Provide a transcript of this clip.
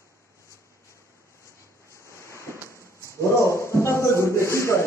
ধরো করে ঘুরবে কি করে?